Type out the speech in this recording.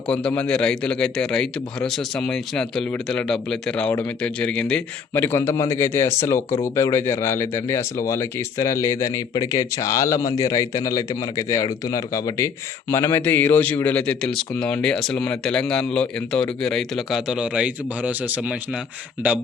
కొంతమంది రైతులకైతే రైతు భరోసా సంబంధించిన తొలి విడతల డబ్బులు అయితే రావడం అయితే జరిగింది. మరి కొంతమందికి అయితే అస్సలు ఒక్క రూపాయి కూడా అయితే రాలేదండి. అసలు వాళ్ళకి ఇస్తారా లేదని ఇప్పటికే చాలా మంది రైతన్నలు అయితే మనకైతే అడుగుతున్నారు. కాబట్టి మనమైతే ఈ రోజు వీడియోలో అయితే తెలుసుకుందామండి. అసలు మన తెలంగాణలో ఎంతవరకు రైతుల ఖాతాలో రైతు భరోసా సంబంధించిన డబ్బు.